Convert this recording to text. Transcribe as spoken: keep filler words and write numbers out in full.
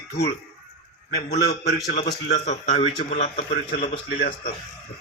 धूळ नाही, मुलं परीक्षेला बसलेले असतात, दहावीचे मुलं आता परीक्षेला बसलेले असतात.